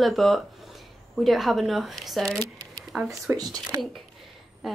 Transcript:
But we don't have enough, so I've switched to pink.